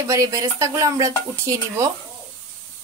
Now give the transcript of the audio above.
এবারে বেরেস্তাগুলো আমরা উঠিয়ে নিব।